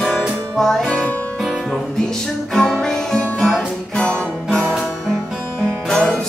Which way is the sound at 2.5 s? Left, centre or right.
Centre.